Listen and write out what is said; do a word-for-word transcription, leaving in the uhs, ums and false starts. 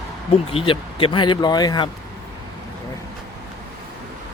บุ้งกีเก็บเก็บให้เรียบร้อยครับ